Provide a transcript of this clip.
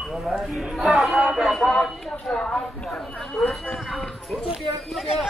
从这边，这边。